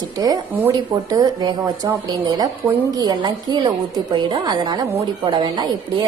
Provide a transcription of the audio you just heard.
மூடி போட்டு வேக வச்சோம் அப்படிங்கிறதுல பொங்கி எல்லாம் கீழே ஊற்றி போயிடும். அதனால மூடி போட வேண்டாம், இப்படியே.